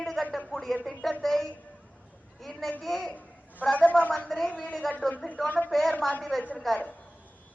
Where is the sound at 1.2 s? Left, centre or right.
Centre.